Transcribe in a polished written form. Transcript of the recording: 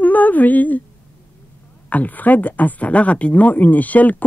Ma vie. Alfred installa rapidement une échelle.